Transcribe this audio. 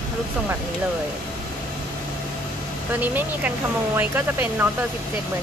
รูปทรงแบบนี้เลย ตัวนี้ไม่มีกันขโมยก็จะเป็นน็อตเบอร์ 17 เหมือน